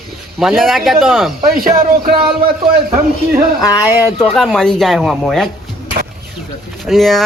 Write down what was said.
મને ના કહેતો. પૈસા રોકડા હાલવા તોય ધમકી હે. આ એ ચોકા મરી જાય હું આમો હે. અને.